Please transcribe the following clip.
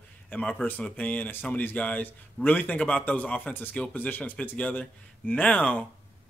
In my personal opinion, and some of these guys really think about those offensive skill positions put together. Now,